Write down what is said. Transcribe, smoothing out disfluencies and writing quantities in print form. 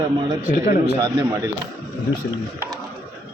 ಮಾಡಕ್ಕೆ ಸಾಧನೆ ಮಾಡಿಲ್ಲ.